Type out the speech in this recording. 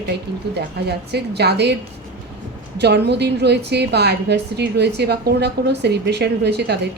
সেটাই কিন্তু দেখা যাচ্ছে। যাদের জন্মদিন রয়েছে বা অ্যানিভার্সারি রয়েছে বা কোনো না কোনো সেলিব্রেশন রয়েছে, তাদের।